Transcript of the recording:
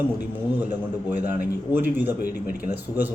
മുടി 3 കൊല്ലം കൊണ്ട് പോയതാണെങ്കിൽ ഒരുവിധ പേടി മേടിക്കേണ്ട.